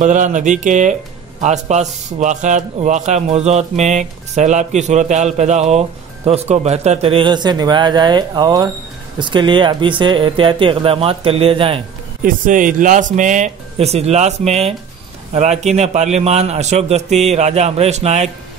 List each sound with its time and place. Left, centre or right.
0.0 s a man's voice: right
12.2 s a man's voice: right